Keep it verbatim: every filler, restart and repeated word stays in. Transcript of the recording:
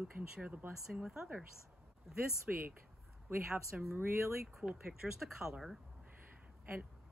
Can share the blessing with others. This week, we have some really cool pictures to color, and